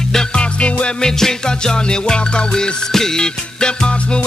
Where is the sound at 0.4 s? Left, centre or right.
Left.